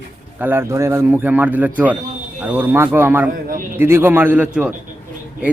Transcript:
Colour ধরে এবার মুখে মার দিল চোর, আর ওর মাকেও, আমার দিদিকেও মার দিল চোর। এই।